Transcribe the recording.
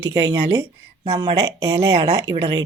കഴിഞ്ഞാൽ നമ്മുടെ ഇലയട ഇവിടെ റെഡി.